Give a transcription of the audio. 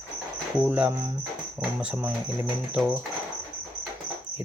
Kulam o masamang elemento.